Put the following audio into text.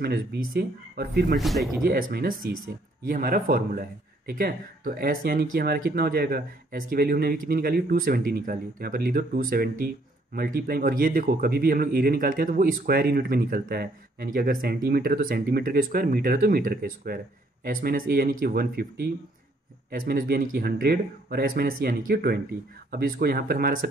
Minus B से और फिर मल्टीप्लाई कीजिए एस माइनस सी से। ये हमारा फॉर्मूला है, ठीक है। तो एस यानी कि हमारा कितना हो जाएगा, एस की वैल्यू हमने अभी कितनी निकाली, 270 निकाली, तो यहाँ पर लिख दो 270 मल्टीप्लाई। और ये देखो कभी भी हम लोग एरिया निकालते हैं तो वो स्क्वायर यूनिट में निकलता है, यानी कि अगर सेंटीमीटर है तो सेंटीमीटर का स्क्वायर, मीटर है तो मीटर का square. S minus ए यानी कि 150, एस माइनस बी यानी कि 100 और एस माइनस सी यानी कि 20। अब इसको यहाँ पर हमारा सब।